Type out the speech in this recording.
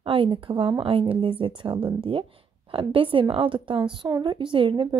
Aynı kıvamı, aynı lezzeti alın diye. Bezemi aldıktan sonra üzerine böyle.